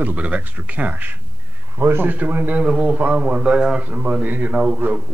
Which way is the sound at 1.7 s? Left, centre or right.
Right.